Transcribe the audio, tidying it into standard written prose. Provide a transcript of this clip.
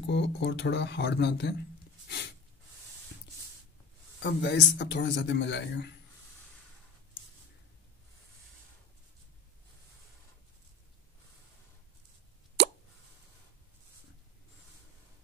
को और थोड़ा हार्ड बनाते हैं। अब गाइस अब थोड़ा ज़्यादा मज़ा आएगा।